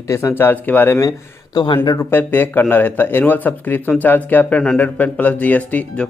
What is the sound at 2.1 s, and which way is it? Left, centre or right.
Speech, left.